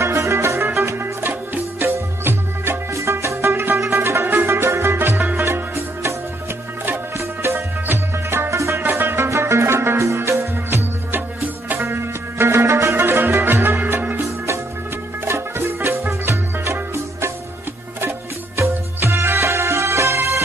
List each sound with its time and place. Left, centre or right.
0.0 s music: right
0.6 s music: right
2.9 s music: right
6.9 s music: right
9.3 s music: right
15.2 s music: right
18.6 s music: right